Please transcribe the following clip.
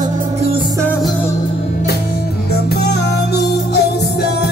Ku sahut namamu, oh.